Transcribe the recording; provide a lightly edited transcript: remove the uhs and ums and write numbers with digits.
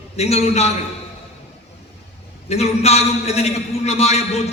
നിങ്ങളുണ്ടാകണം. നിങ്ങളുണ്ടാകും എന്നെനിക്ക് പൂർണ്ണമായ ബോധ്യം.